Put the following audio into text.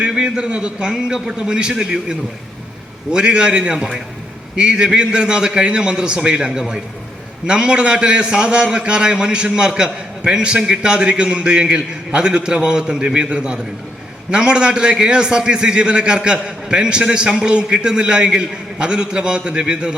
രവീന്ദ്രനാഥ് തങ്കപ്പെട്ട മനുഷ്യനല്ലയോ എന്ന് പറയും. ഒരു കാര്യം ഞാൻ പറയാം, ഈ രവീന്ദ്രനാഥ് കഴിഞ്ഞ മന്ത്രിസഭയിൽ അംഗമായിരുന്നു. നമ്മുടെ നാട്ടിലെ സാധാരണക്കാരായ മനുഷ്യന്മാർക്ക് പെൻഷൻ കിട്ടാതിരിക്കുന്നുണ്ട് എങ്കിൽ അതിന്റെ ഉത്തരവാദിത്വം രവീന്ദ്രനാഥിനുണ്ട്. നമ്മുടെ നാട്ടിലെ KSRTC ജീവനക്കാർക്ക് പെൻഷനും ശമ്പളവും കിട്ടുന്നില്ല എങ്കിൽ അതിന് ഉത്തരവാദിത്വം രവീന്ദ്രനാഥ്.